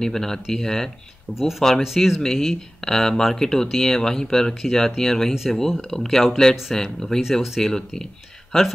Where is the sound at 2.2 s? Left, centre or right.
Centre.